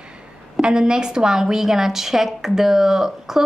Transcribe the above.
And the next one, we're gonna check the